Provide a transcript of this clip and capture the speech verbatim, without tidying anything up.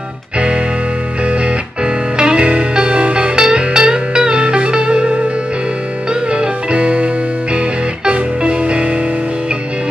(no speech)